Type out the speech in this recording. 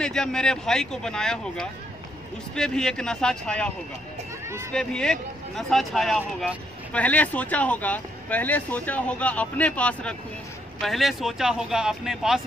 जब मेरे भाई को बनाया होगा, उस पे भी एक नशा छाया होगा, उस पे भी एक नशा छाया होगा। पहले सोचा होगा, पहले सोचा होगा अपने पास रखूं, पहले सोचा होगा अपने पास।